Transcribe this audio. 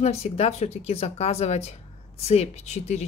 Всегда все-таки заказывать цепь 4.